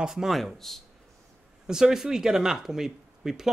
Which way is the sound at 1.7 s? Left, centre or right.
Centre.